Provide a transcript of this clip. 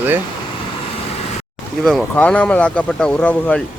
இவங்க காணாமல் ஆக்கப்பட்ட உறவுகள்.